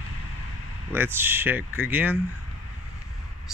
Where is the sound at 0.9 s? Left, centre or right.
Centre.